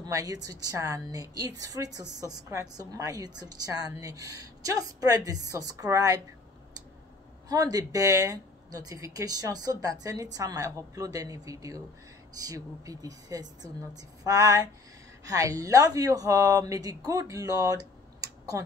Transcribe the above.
My YouTube channel. It's free to subscribe to my YouTube channel. Just press the subscribe on the bell notification so that anytime I upload any video, she will be the first to notify. I love you all. May the good Lord.